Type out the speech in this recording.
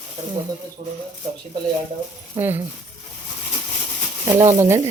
ಹ್ಞೂ ಹ್ಞೂ ಎಲ್ಲ ಒಂದೊಂದೇನು.